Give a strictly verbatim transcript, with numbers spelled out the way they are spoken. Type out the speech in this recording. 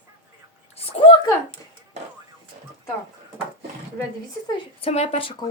Сколько? Так. Ребят, дивіться, це- це моя перша.